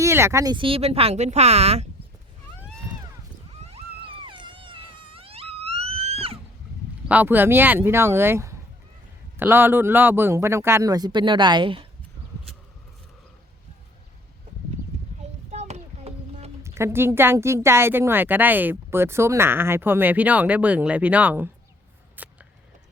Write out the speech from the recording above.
แหละคันอีซีเป็นผังเป็นผา เป่าเผื่อเมียนพี่น้องเอ้ย ก็รอรุ่นรอเบิ่งไปนำกันว่าสิเป็นแนวใด ไข่ต้มไข่มัน คันจริงจังจริงใจจังหน่อยก็ได้เปิดส้มหนาให้พ่อแม่พี่น้องได้เบิ่งเลยพี่น้อง